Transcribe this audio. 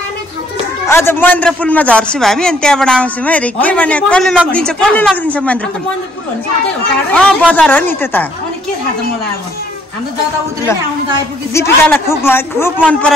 अझ महेन्द्र पुलमा झर्छौँ हामी, अनि त्यहाँबाट आउँछौँ है। रे के भने कसले लगिदिन्छ, कसले लगिदिन्छ महेन्द्र पुल? अँ बजार हो नि त्यो त। अनि के थाहा छ मलाई अब, हाम्रो जता उत्रे आउनु त आइपुगेछ। दिपिकालाई खुब खुब मन।